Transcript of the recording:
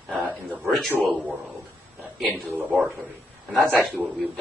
in the virtual world into the laboratory. And that's actually what we've